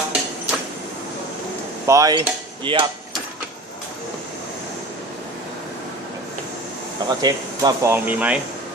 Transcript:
ปล่อยเหยียบ แล้วก็เช็คว่าฟองมีไหม